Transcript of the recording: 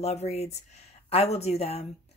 Love reads. I will do them.